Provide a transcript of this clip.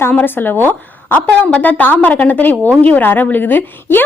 தாமரை சொல்லவோ அப்பதான் பார்த்தா தாமரை கண்ணத்துல ஓங்கி ஒரு அறை விழுகுது. ஏன்